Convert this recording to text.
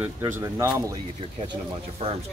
There's an anomaly if you're catching a bunch of firms.